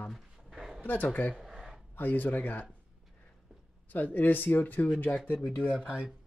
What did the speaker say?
But that's okay. I'll use what I got. So it is CO2 injected. We do have high